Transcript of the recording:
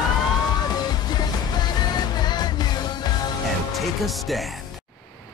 And take a stand.